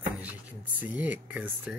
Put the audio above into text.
And as you can see, it goes through.